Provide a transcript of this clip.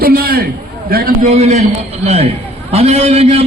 జగన్ జోగి లేకపోతున్నాయి. అదేవిధంగా.